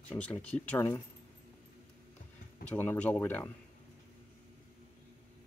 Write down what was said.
So I'm just going to keep turning until the number's all the way down.